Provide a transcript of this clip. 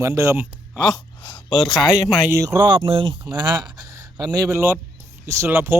มือนเดิม เอาเปิดขายใหม่อีกรอบหนึ่งนะฮะคันนี้เป็นรถอิสระพ